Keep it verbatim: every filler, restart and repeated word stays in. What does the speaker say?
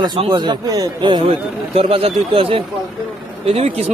Suku ase. Eh, দরৱাজাটো এইটো আছে। এইটো।